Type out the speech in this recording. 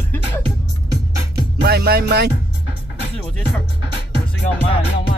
卖卖卖！不是，我直接唱。要卖要卖。